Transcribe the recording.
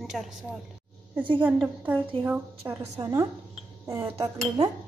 እንጨርሰዋለን። እዚህ ጋር እንደምታዩት ይኸው ጨርሰናል ጠቅልለን።